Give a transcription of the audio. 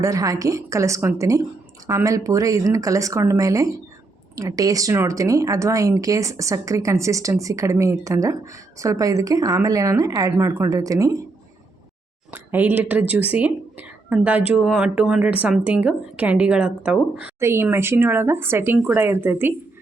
ಹಾಕಿ ಕಲಸ್ಕೊತೀನಿ. ಆಮೇಲೆ ಪೂರ ಇದನ್ನು ಕಲಸ್ಕೊಂಡ ಮೇಲೆ ಟೇಸ್ಟ್ ನೋಡ್ತೀನಿ. ಅಥವಾ ಇನ್ ಕೇಸ್ ಸಕ್ಕರೆ ಕನ್ಸಿಸ್ಟೆನ್ಸಿ ಕಡಿಮೆ ಇತ್ತಂದ್ರೆ ಸ್ವಲ್ಪ ಇದಕ್ಕೆ ಆಮೇಲೆ ನಾನು ಆ್ಯಡ್ ಮಾಡ್ಕೊಂಡಿರ್ತೀನಿ. 5 ಲೀಟ್ರ್ ಜ್ಯೂಸಿಗೆ ಅಂದಾಜು 200 ಸಮಥಿಂಗ್ ಕ್ಯಾಂಡಿಗಳಾಗ್ತಾವೆ. ಮತ್ತು ಈ ಮೆಷಿನ್ ಒಳಗೆ ಸೆಟ್ಟಿಂಗ್ ಕೂಡ ಇರ್ತೈತಿ.